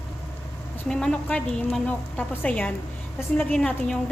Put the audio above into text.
Tapos may manok ka di, manok. Tapos ayan. Tapos nilagay natin yung